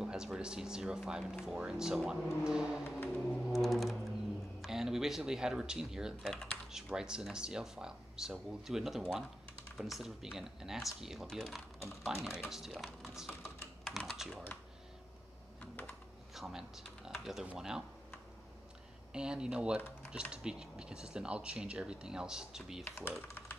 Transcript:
Has vertices 0, 5, and 4, and so on. And we basically had a routine here that just writes an STL file. So we'll do another one, but instead of being an ASCII, it'll be a binary STL. That's not too hard. And we'll comment the other one out. And you know what? Just to be consistent, I'll change everything else to be float.